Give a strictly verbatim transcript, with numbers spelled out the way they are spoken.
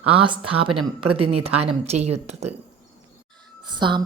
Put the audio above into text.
ആ സ്ഥാപനം പ്രതിനിധാനം ചെയ്യുന്നത്. സാം.